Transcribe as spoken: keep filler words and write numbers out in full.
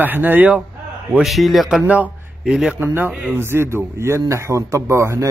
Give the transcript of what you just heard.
حنايا واش اللي قلنا؟ اللي قلنا نزيدو يا نحو نطبعو هنا.